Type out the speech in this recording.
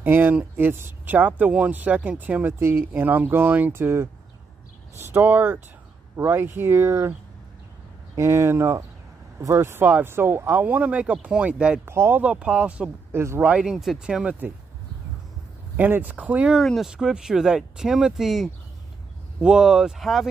And it's chapter 1, 2 Timothy, and I'm going to start right here in verse 5. So I want to make a point that Paul the Apostle is writing to Timothy. And it's clear in the scripture that Timothy was having